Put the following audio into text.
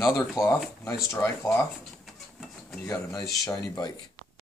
Another cloth, nice dry cloth, and you got a nice shiny bike.